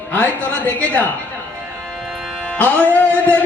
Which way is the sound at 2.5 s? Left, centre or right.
Left.